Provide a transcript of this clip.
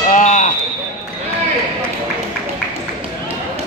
Ah.